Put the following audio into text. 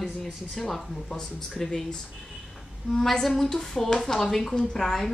Assim, sei lá como eu posso descrever isso. Mas é muito fofa, ela vem com o primer.